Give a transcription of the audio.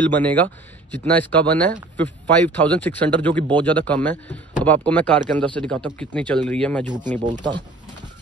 बनेगा जितना इसका बना है 5600, जो कि बहुत ज़्यादा कम है। अब आपको मैं कार के अंदर से दिखाता हूँ कितनी चल रही है, मैं झूठ नहीं बोलता।